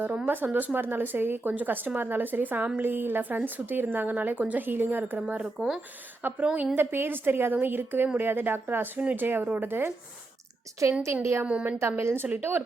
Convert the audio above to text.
ரொம்ப சந்தோஷமாக இருந்தாலும் சரி, கொஞ்சம் கஷ்டமாக இருந்தாலும் சரி, ஃபேமிலி இல்லை ஃப்ரெண்ட்ஸ் சுற்றி இருந்தாங்கனாலே கொஞ்சம் ஹீலிங்காக இருக்கிற மாதிரி இருக்கும். அப்புறம் இந்த பேஜ் தெரியாதவங்க இருக்கவே முடியாது. டாக்டர் அஸ்வின் விஜய் அவரோடது strength India moment தமிழ்னு சொல்லிட்டு ஒரு